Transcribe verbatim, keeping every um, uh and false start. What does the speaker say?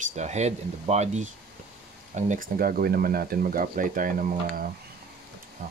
The head and the body. Ang next na gagawin naman natin, mag-apply tayo ng mga uh,